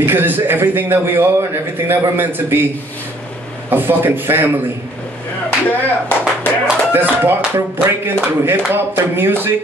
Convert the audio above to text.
Because it's everything that we are and everything that we're meant to be. A fucking family. Yeah. That's brought through breaking, through hip-hop, through music.